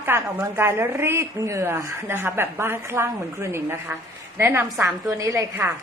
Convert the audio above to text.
การออกกำลังกายและรีดเหงื่อนะคะ แบบบ้าคลั่งเหมือนครูหนิงนะคะ แนะนำ3ตัวนี้เลยค่ะ